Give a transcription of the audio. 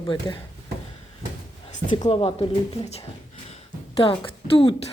Робити. Стекловату ліплять. Так, тут.